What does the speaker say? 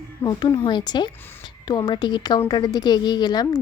নতুন হয়েছে। তো আমরা টিকিট কাউন্টারের দিকে এগিয়ে গেলাম।